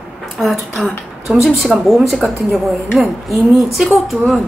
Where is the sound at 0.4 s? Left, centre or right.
Centre.